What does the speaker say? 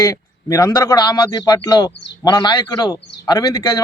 మీరందరూ కూడా ఆమ్ ఆద్మీ పార్టీలో మన నాయకుడు అరవింద్ కేజ్రీవాల్.